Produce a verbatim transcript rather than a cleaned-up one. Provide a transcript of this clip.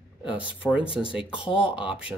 Uh, for instance, a call option.